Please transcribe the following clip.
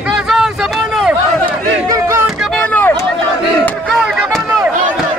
जोर से बोलो, दिल खोल के बोलो, दिल खोल के बोलो।